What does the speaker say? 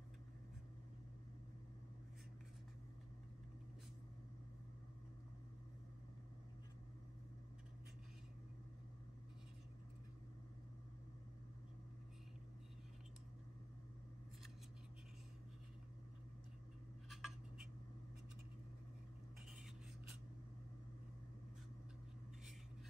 (no speech)